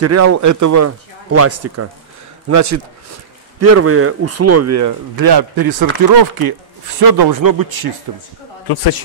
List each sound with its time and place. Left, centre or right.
0.0 s speech: right
8.6 s speech: left